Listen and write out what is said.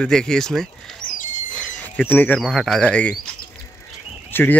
देखिए इसमें कितनी गर्माहट आ जाएगी। चिड़िया।